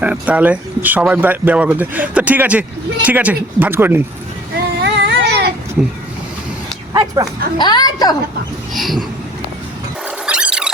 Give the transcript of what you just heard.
তাহলে সবাই ব্যবহার করছে তো। ঠিক আছে, ঠিক আছে, ভাঁজ করে নিন। এই তো।